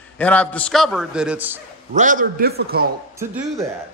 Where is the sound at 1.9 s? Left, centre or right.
Right.